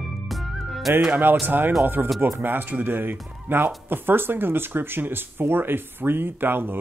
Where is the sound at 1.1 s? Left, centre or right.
Right.